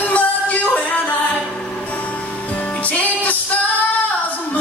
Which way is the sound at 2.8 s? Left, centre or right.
Left.